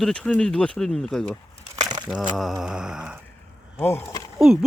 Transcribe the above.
들이 철인이지 누가 철인입니까 이거? 야. 어우. 어우.